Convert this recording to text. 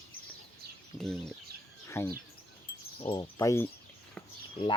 Di hain o pai.